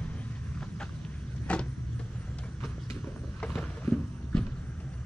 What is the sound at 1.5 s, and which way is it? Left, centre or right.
Vehicle, left.